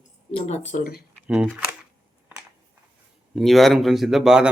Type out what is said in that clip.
நான் பார்த்து சொல்கிறேன். ம், இங்கே பாருங்க ஃப்ரெண்ட்ஸ், இதுதான் பாதாம்.